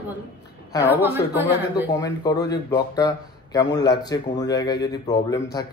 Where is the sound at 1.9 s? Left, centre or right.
Centre.